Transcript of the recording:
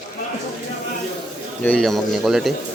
જોઈ લો મગની ક્વોલિટી.